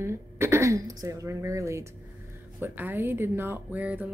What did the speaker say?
So yeah, I was running very late, but I did not wear the